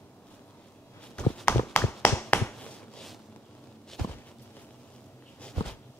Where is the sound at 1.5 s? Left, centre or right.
Left.